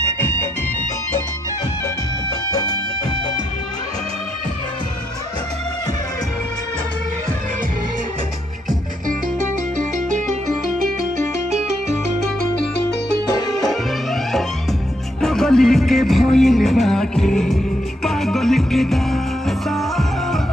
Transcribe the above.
पगली के भइल बाटे पागल के दासा।